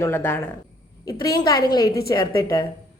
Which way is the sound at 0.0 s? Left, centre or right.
Centre.